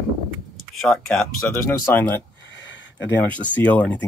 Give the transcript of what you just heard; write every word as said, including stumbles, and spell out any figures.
Shock cap, so there's no sign that it damaged the seal or anything.